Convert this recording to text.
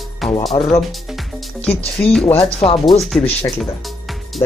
أو هقرب كتفي وهدفع بوسطي بالشكل ده. ده.